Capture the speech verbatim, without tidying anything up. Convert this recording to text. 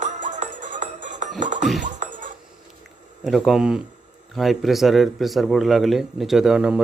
এরকম হাই প্রেসারের pressure board লাগলে নিচে দেওয়া নম্বর।